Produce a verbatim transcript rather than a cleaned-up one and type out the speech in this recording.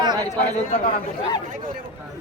गाडी पळाली.